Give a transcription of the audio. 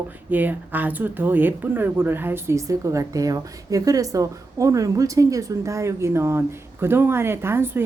예, 아주 더 예쁜 얼굴을 할 수 있을 것 같아요. 예, 그래서 오늘 물 챙겨준 다육이는 그동안에 단수.